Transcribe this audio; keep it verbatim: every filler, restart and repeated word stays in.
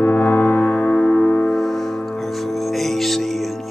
Off of A, C, and